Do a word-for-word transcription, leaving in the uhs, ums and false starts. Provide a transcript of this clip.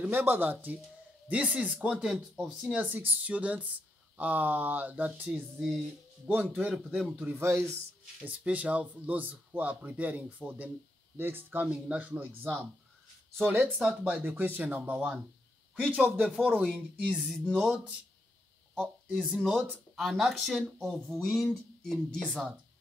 Remember that this is content of senior six students uh, that is the, going to help them to revise, especially those who are preparing for the next coming national exam. So let's start by the question number one. Which of the following is not uh, is not an action of wind in desert?